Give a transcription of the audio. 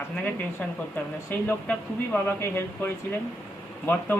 আপনাকে টেনশন করতে হবে না। সেই লোকটা খুবই বাবাকে হেল্প করেছিলেন। বর্তমান।